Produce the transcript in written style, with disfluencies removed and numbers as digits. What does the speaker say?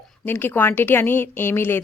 దీనికి క్వాంటిటీ అని ఏమీ లేదు.